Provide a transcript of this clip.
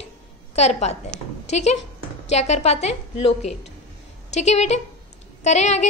कर पाते हैं। ठीक है, क्या कर पाते हैं? लोकेट। ठीक है बेटे, करें आगे।